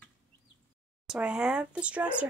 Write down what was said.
So I have this dresser.